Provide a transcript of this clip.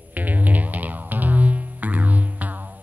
(no speech)